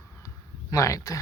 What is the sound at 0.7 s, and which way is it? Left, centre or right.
Speech, left.